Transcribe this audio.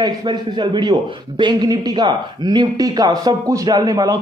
Expiry special video, bank Nifty का, Nifty का सब कुछ डालने वाला हूं।